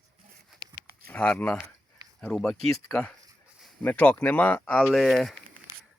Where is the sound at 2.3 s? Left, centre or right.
Centre.